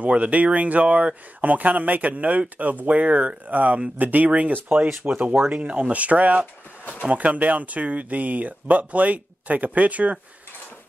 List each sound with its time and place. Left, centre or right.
0.0 s speech: right
4.7 s speech: right
5.5 s speech: right